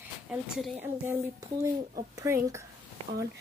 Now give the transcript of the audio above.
And today I'm gonna be pulling a prank on